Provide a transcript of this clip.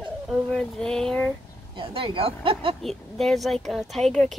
Over there. Yeah, there you go. There's like a tiger.